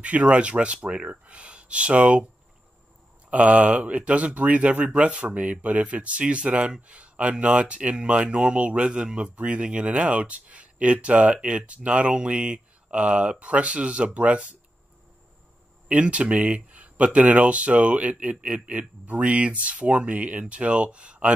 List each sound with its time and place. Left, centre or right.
0.0 s speech: right
3.3 s speech: right
15.9 s speech: right